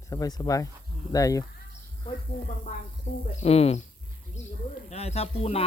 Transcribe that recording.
สบายสบายได้อยู่ โอ้ยปูบางๆปูแบบ อืม ใช่ถ้าปูหนา